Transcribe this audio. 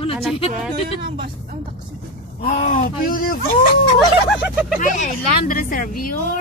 Not yet. Oh, beautiful. Hi, Island Reservoir.